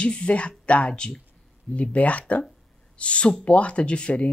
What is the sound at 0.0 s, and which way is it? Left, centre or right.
Speech, centre.